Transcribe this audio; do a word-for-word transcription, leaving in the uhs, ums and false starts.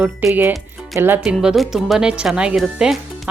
ರೊಟ್ಟಿಗೆ ಎಲ್ಲ ತಿನ್ಬೋದು, ತುಂಬಾ ಚೆನ್ನಾಗಿರುತ್ತೆ.